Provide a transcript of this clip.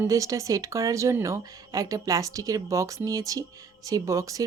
সন্দেশটা set করার জন্য একটা প্লাস্টিকের বক্স নিয়েছি। সেই বক্সের